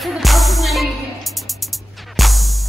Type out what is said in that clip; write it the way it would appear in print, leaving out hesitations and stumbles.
The bus is not even here.